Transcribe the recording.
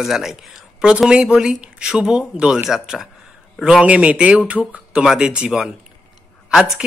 জানাই। প্রথমেই বলি শুভ দোলযাত্রা, রঙে মেতে উঠুক তোমাদের জীবন। আজকে।